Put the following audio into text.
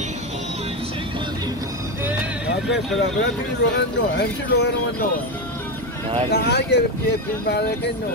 آقای برابر این روغن نو، همیشه روغن ما نوه. بله. هر که یه فیلم برداری نو.